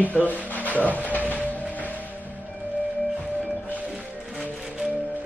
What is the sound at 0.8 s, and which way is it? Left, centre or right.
Speech, left.